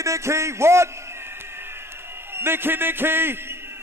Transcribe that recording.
Nicky, what? Nicky, Nicky.